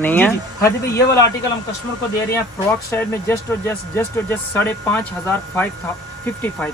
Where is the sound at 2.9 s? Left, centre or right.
Centre.